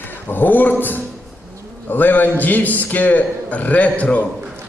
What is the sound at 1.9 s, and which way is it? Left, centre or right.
A man's voice, left.